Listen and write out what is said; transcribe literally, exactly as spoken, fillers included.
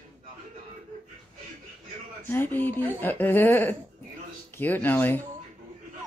Hi, baby. Uh, uh, cute, Nellie.